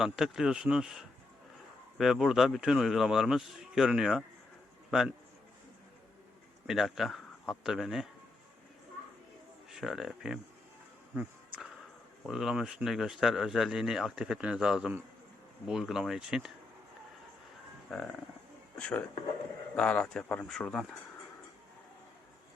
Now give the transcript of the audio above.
Tıklıyorsunuz ve burada bütün uygulamalarımız görünüyor. Ben bir dakika, attı beni. Şöyle yapayım. Uygulama üstünde göster özelliğini aktif etmeniz lazım bu uygulama için. Şöyle daha rahat yaparım şuradan.